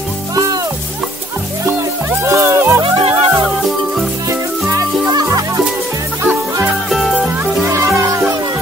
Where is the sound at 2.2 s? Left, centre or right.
Right.